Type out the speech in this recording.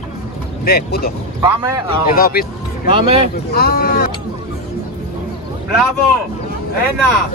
Ναι, πού το. Πάμε. Εδώ πίσω. Πάμε. Μπράβο. Ένα.